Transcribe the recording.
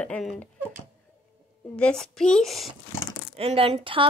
And this piece, and on top.